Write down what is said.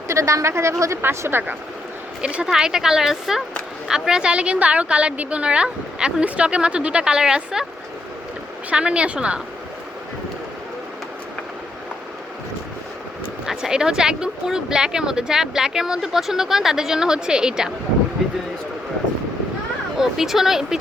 তো এটার দাম রাখা যাবে হচ্ছে 500 টাকা। এটার সাথে আরেকটা কালার আছে, আপনারা চাইলে কিন্তু আরও কালার দিবে ওনারা। এখন স্টকে মাত্র দুটা কালার আছে। সামনে নিয়ে আসো না। আচ্ছা, এটা হচ্ছে একদম পুরো ব্ল্যাকের মধ্যে। যারা ব্ল্যাকের মধ্যে পছন্দ করেন তাদের জন্য হচ্ছে এটা। ও পিছনে।